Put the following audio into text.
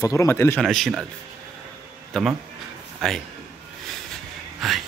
الفاتورة ما تقلش عن 20,000. تمام؟ اهي.